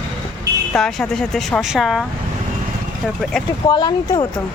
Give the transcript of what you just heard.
তার সাথে সাথে শশা, তারপর একটা কলা নিতে হতো।